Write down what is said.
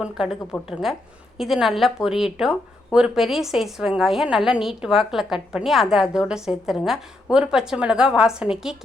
கடுகு போட்டுருங்க. இது நல்லா பொரியட்டும். ஒரு பெரிய சைஸ் வெங்காயம் நல்லா நீட்டு வாக்கில் கட் பண்ணி அதை அதோடு சேர்த்துருங்க. ஒரு பச்சை மிளகாய் வாசனைக்கு.